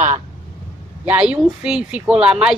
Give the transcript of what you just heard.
E aí um filho ficou lá mais.